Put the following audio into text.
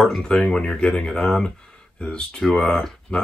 Important thing when you're getting it on is to not